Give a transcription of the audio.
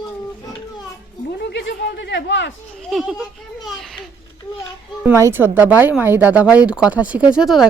বুনু কিছু বলতে চায়, বস। মাই ছোদ্দা ভাই, মাই দাদা ভাই কথা শিখেছে তো, তাই।